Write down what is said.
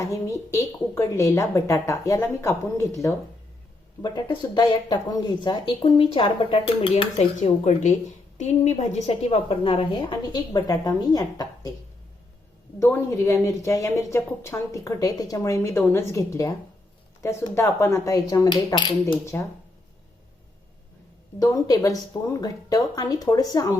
आहे मी एक उकडलेला बटाटा, याला मी कापून घेतलं. बटाटासुद्धा यात टाकून घ्यायचा. एकूण मी 4 बटाटे मीडियम साईजचे उकडले, 3 मी भाजीसाठी वापरणार आहे आणि एक बटाटा मी यात टाकते. 2 हिरव्या मिरच्या, या मिरच्या खूप छान तिखट आहे त्याच्यामुळे मी 2च घेतल्या, त्यासुद्धा आपण आता याच्यामध्ये टाकून द्यायच्या. 2 टेबलस्पून घट्ट आणि थोडंसं.